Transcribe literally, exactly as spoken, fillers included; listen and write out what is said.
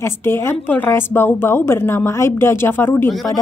S D M Polres Bau-Bau bernama Aipda Jafarudin pada